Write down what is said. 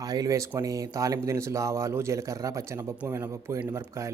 Oil వేసుకొని తాలింపు దినుసులు ఆవాలు, జీలకర్ర, పచ్చెనపప్పు, మినపప్పు, ఎండుమిరపకాయలు.